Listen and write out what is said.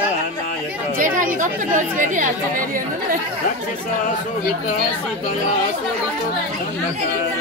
जेठानी कस्तो डोज फेरि हाल्छ फेरि हेर्नु न। राक्षस शोभित सीतया शोभितो।